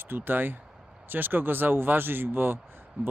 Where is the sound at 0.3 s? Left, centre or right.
Right.